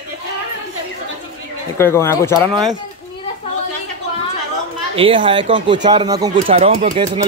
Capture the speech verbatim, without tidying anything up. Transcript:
Y con la cuchara no es. Hija, es con cuchara, no con cucharón, porque eso no.